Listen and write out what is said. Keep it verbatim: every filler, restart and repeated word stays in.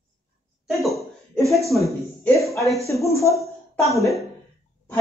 তাই তো? F x মানে কি? F R x এর গুণফল। তাহলে।